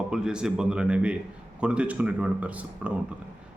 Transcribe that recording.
అప్పులు చేసే ఇబ్బందులు అనేవి కొని తెచ్చుకునేటువంటి పరిస్థితి కూడా ఉంటుంది.